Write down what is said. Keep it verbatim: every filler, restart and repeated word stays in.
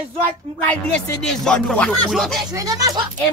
Désordre, m'pral dresser désordre. Major, major.